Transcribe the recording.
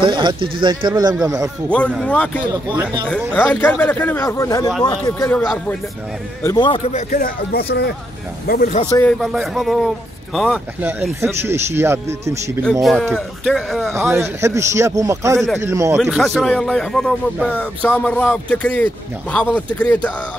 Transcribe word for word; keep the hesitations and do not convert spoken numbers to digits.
حتى جزء كربلاء هم قاموا يعرفوكم. والمواكب هاي الكربلاء كلهم يعرفون، هالمواكب كلهم يعرفون. المواكب كلها البصرة، باب الخصيب الله يحفظهم. ها إحنا نحب شيء الشياب تمشي بالمواكب. إحنا نحب الشياب هم قادة المواكب. من خسره الله يحفظهم. بسامراء بتكريت. نعم. محافظة تكريت.